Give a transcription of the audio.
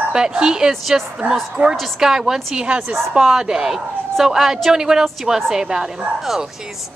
But he is just the most gorgeous guy once he has his spa day. So, Joni, what else do you want to say about him? Oh, he's